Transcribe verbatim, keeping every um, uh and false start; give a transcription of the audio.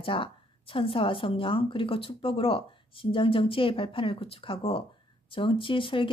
천사와 성령 그리고 축복으로 신정정치의 발판을 구축하고 정치 설계.